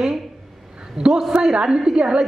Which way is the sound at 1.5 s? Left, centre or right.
Centre.